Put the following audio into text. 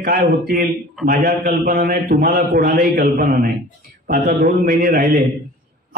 काय होतील माझ्या कल्पना नाही, तुम्हाला कोणालाही कल्पना नाही. आता 2 महिने राहिले.